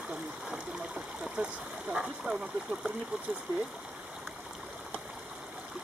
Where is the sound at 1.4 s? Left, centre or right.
Centre.